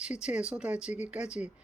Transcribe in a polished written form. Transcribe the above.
시체에 쏟아지기까지.